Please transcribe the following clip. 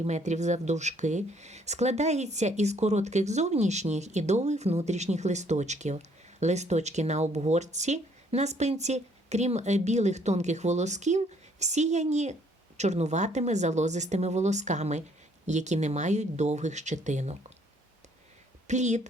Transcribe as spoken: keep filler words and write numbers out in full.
Завдовжки, складається із коротких зовнішніх і довгих внутрішніх листочків. Листочки на обгортці на спинці, крім білих тонких волосків, всіяні чорнуватими залозистими волосками, які не мають довгих щетинок. Плід.